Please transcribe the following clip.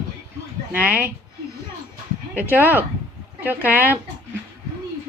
ไหน กระโชกโชคครับ